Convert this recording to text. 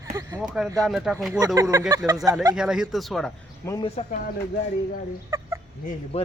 मोकार दाणं टाकून घोडं उडवून घेतलं झालं, ह्याला इथं सोडा. मग मी सकाळ आलो, गाडी गाडी नेली बरं.